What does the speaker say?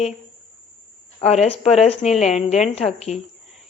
અરસપરસની લેણદેણ થકી.